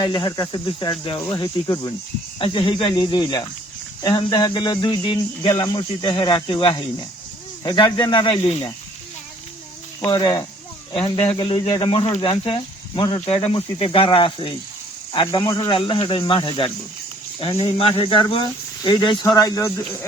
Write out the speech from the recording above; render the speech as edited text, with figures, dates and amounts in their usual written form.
আইলে হের কাছে বিচার দেওয়া হেতি করবো। আচ্ছা, সেই পাইলে রইলাম। এখন দেখা গেল 2 দিন গেলাম মসজিদে, হেরা কেউ আহি না, হে গার্জেন আর আইলই না। পরে এখন দেখা গেল যে একটা মোটর জানছে, মোটরটা একটা মসজিদে গাড়া আছে, আড্ডা মোটর আনলো, সেটাই মাঠে গাড়বো। এখন এই মাঠে গাড়বো, এইটাই ছড়াইলো।